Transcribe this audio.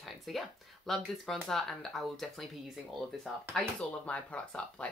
So yeah, love this bronzer, and I will definitely be using all of this up. I use all of my products up. Like,